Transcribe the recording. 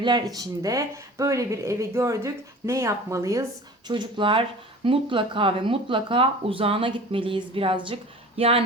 Evler içinde böyle bir evi gördük. Ne yapmalıyız? Çocuklar, mutlaka ve mutlaka uzağına gitmeliyiz birazcık. Yani